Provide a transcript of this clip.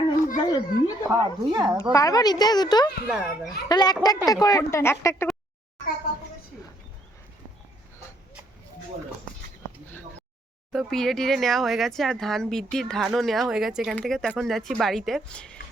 পারবা নিতে দুটো? তাহলে একটা একটা করে, একটা একটা করে। তো পিড়ে টিড়ে নেওয়া হয়ে গেছে, আর ধান বৃদ্ধির ধানও নেওয়া হয়ে গেছে এখান থেকে। তো এখন যাচ্ছি বাড়িতে।